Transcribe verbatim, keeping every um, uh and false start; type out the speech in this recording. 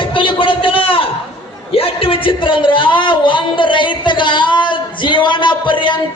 ತೊಲಿ ಕೊಡತ್ತಲ್ಲ. ಎಷ್ಟು ವಿಚಿತ್ರ ಅಂದ್ರ, ಒಂದ್ ರೈತಗ ಜೀವನ ಪರ್ಯಂತ.